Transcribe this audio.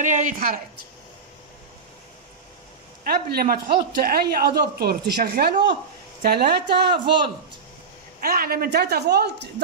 دي اتحرقت. قبل ما تحط اي adapter تشغله 3 فولت، أعلى من 3 فولت.